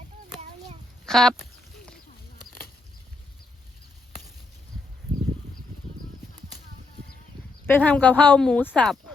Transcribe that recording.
ครับ ไปทำกะเพราหมูสับ